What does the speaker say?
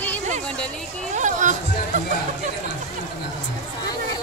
Gondel iki. Usia 2, ini Mas, tengah-tengah.